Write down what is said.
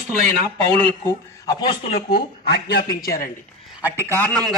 అపోస్తులైన పౌలులకు అపోస్తులకు ఆజ్ఞాపించారండి. అట్టి కారణంగా.